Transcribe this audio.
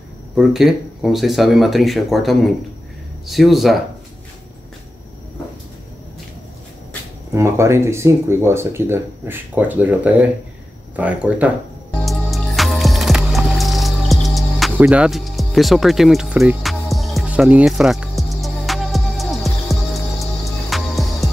Porque, como vocês sabem, matrinxã corta muito. Se usar uma 45, igual essa aqui da chicote da JR, vai cortar. Cuidado, vê se eu apertei muito o freio. Essa linha é fraca.